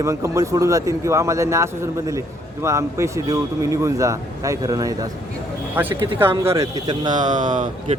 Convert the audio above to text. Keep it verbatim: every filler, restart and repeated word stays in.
मग कंपनी सोडून जातील किंवा आम्हाला त्यांनी आश्वासन पण दिले किंवा आम्ही पैसे देऊ, तुम्ही निघून जा, काय खरं नाही असं. असे किती कामगार आहेत की त्यांना गेट?